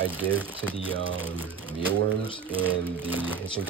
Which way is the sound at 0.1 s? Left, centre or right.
Centre.